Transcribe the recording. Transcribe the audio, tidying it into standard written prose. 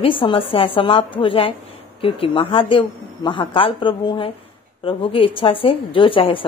समस्याएं समाप्त हो जाएं, क्योंकि महादेव महाकाल प्रभु हैं। प्रभु की इच्छा से जो चाहे सब।